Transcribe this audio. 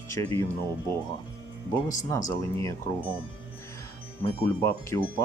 Чарівно убого, бо весна зеленіє кругом. Ми кульбабки у.